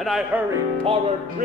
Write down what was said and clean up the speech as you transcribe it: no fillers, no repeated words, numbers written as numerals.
And I hurried forward.